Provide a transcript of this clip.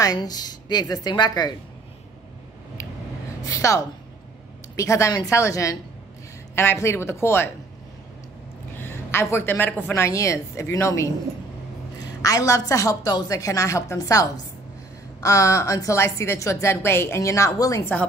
Expunge the existing record. So, because I'm intelligent and I pleaded with the court, I've worked in medical for 9 years, if you know me. I love to help those that cannot help themselves until I see that you're dead weight and you're not willing to help.